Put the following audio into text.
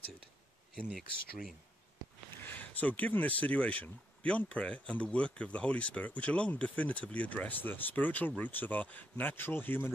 In the extreme. So given this situation, beyond prayer and the work of the Holy Spirit, which alone definitively address the spiritual roots of our natural human